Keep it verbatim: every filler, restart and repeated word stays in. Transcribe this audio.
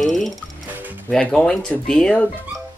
We are going to build.